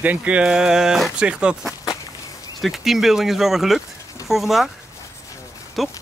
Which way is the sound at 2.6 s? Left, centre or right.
Centre.